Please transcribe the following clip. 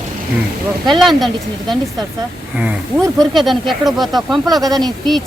ఒక పిల్లాన్ని దండించినట్టు దండిస్తాడు సార్. ఊరు పొరికేదానికి ఎక్కడ పోతావు, కొంపలో కదా నేను తీ.